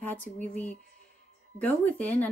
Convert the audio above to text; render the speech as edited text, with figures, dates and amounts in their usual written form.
Had to really go within.